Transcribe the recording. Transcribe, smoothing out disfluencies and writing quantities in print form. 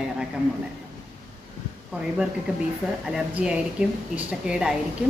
തയ്യാറാക്കാൻ പോകുന്നത്. കുറേ പേർക്കൊക്കെ ബീഫ് അലർജി ആയിരിക്കും, ഇഷ്ടക്കേടായിരിക്കും.